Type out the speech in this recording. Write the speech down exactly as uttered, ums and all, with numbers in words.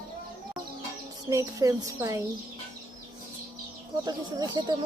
Snake French fry, কত কিছু যে খেতে।